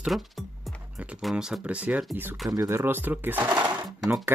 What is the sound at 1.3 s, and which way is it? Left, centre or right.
Speech, centre.